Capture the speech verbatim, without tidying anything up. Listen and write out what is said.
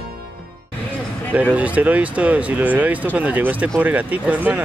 Pero si usted lo ha visto, si lo hubiera visto cuando llegó este pobre gatico, hermano.